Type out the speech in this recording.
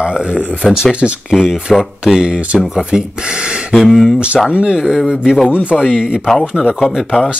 Fantastisk flot scenografi. Sangene, vi var udenfor i pausen, og der kom et par.